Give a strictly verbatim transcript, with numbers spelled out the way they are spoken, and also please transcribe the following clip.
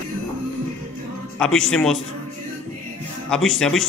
Обычный мост. Обычный, обычный.